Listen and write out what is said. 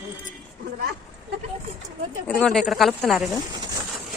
ఇదిగోండి ఇక్కడ కలుపుతున్నారు. ఇది.